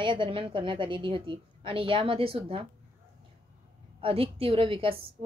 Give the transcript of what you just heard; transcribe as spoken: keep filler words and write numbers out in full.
या दरम्यान करण्यात आलेली होती आणि यामध्ये सुद्धा अधिक तीव्र विकास.